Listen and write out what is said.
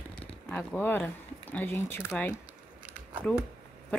Agora, a gente vai pro